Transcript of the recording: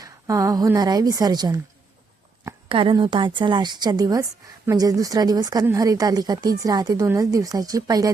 होणार आहे विसर्जन. कारण होता आजचा लास्टचा दिवस, म्हणजे दुसरा दिवस, कारण हरितालिका तीच राहते 2च दिवसाची. पहिल्या.